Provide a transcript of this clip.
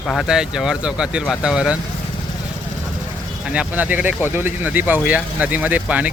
पाहताय जवाहर चौकातील वातावरण आणि आपण आता इकडे कोदिवलीची नदी पाहूया. नदीमध्ये पाणी.